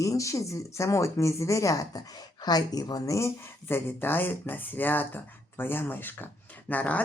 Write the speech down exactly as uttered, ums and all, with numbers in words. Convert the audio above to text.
Інші самотні звірята, хай і вони завітають на свято. Твоя мишка. На.